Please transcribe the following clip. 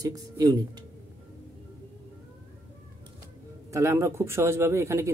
6 unit. তাহলে আমরা খুব সহজভাবে এখানে।